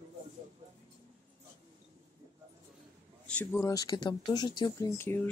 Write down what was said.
Чебурашки там тоже тепленькие.